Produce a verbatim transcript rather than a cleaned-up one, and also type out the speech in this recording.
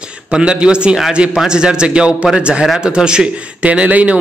પંદર દિવસથી આજે પાંચ હજાર જગ્યાઓ પર જાહેરાત થશે, તેને લઈને.